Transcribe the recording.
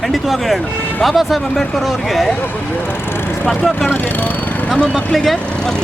ಖಂಡಿತವಾಗಿ ಹೇಳೋಣ. ಬಾಬಾ ಸಾಹೇಬ್ ಅಂಬೇಡ್ಕರ್ ಅವರಿಗೆ ಸ್ಪಷ್ಟವಾಗಿ ಕಾಣೋದೇನು, ನಮ್ಮ ಮಕ್ಕಳಿಗೆ ಫಸ್ಟ್.